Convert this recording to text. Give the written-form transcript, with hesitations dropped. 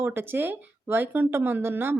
పోవుటచే వైకుంఠమందున్న.